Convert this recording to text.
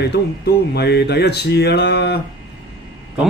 都唔係第一次㗎啦。咁。